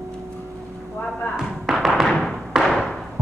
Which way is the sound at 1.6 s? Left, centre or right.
Centre.